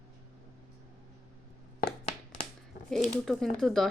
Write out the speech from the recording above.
এই দুটো কিন্তু 10।